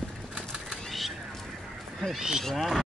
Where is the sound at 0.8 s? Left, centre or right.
Centre.